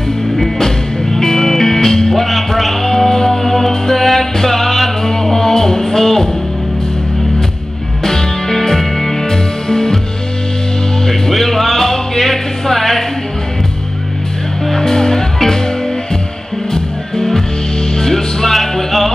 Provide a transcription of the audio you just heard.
What I brought that bottle home for. And we'll all get to fighting, just like we all.